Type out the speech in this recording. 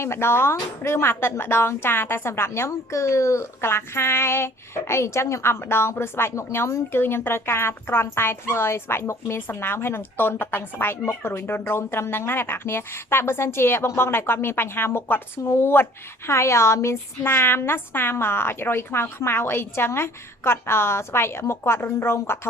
ម្ដងឬមួយអាទិត្យម្ដងចាតែសម្រាប់ខ្ញុំគឺកន្លះខែអីអញ្ចឹងខ្ញុំអប់ម្ដងព្រោះស្បែកមុខខ្ញុំគឺខ្ញុំត្រូវការគ្រាន់តែធ្វើឲ្យស្បែកមុខមានសំណើមហើយនឹងទន់បតឹងស្បែកមុខព្រួញរុនរោមត្រឹមហ្នឹងណាអ្នកទាំងគ្នា។តែបើសិនជាបងបងដែលគាត់មានបញ្ហាមុខគាត់ស្ងួតហើយមានស្នាមណាស្នាមអាចរុយខ្មៅខ្មៅអីអញ្ចឹងណាគាត់ស្បែកមុខគាត់រុនរោមគាត់។